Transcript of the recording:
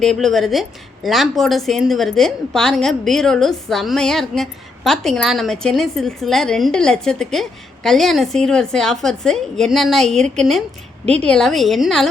Table வருது, லேம்போடு சேர்ந்து வருது. பாருங்கள், பீரோலும் செம்மையாக இருக்குங்க. பார்த்தீங்களா, நம்ம சென்னை சில்க்ஸில் 2 லட்சத்துக்கு கல்யாண சீர்வரிசை ஆஃபர்ஸு என்னென்ன இருக்குன்னு டீட்டெயிலாகவே என்னால்.